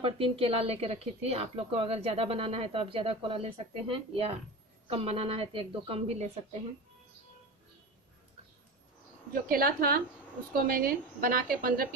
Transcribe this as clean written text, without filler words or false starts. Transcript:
पर 3 केला लेके रखी थी। आप लोग को अगर ज़्यादा बनाना है तो आप ज़्यादा केला ले सकते हैं, या कम बनाना है तो 1-2 कम भी ले सकते हैं। जो केला था उसको मैंने बना के 15।